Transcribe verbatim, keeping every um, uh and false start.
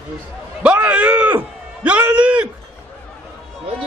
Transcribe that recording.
Bayu! Yelik!